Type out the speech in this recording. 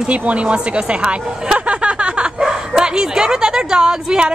People and he wants to go say hi. But he's good with other dogs. We had